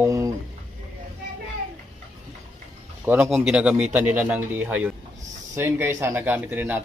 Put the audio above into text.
Kung alam kung ginagamitan nila ng liha yun. So yun guys, ha, nagamit rin natin.